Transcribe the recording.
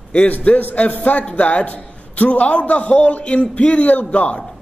Is this a fact that throughout the whole imperial guard,